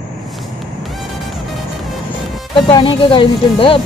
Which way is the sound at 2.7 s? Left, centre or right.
Centre.